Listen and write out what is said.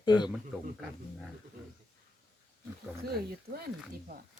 เออ มันตรงกันนะ มันตรงกัน คืออยู่ตัวนี่ติพ่อ